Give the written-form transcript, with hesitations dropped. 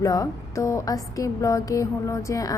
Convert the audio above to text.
Blog. তো আজকে ব্লগে হলো যে